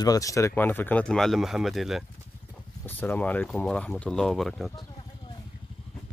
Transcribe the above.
بقى تشترك معنا في القناة المعلم محمد هلال. والسلام عليكم ورحمة الله وبركاته.